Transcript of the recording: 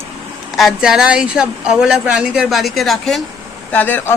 আর যারা এইসব অবলা প্রাণীদের বাড়িতে রাখেন তাদের।